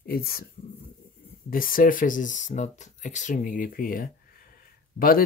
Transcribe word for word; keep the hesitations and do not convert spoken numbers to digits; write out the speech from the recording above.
It's the surface is not extremely grippy, yeah? But